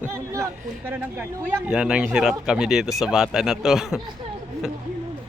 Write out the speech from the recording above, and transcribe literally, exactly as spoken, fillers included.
Kunin ka na ng guard. Kuya, Yan ang hirap kami dito sa bata na to.